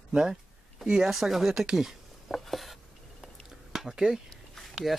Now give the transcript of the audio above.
né? E essa gaveta aqui, ok? E